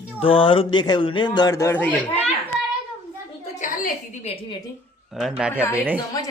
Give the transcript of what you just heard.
દોરું જ દેખાય બધું ને, દર દર થઈ ગયું. હું તો ચાલ લેતી હતી બેઠી બેઠી. હા, નાઠ્યા ભાઈ નહીં. એકદમ જ.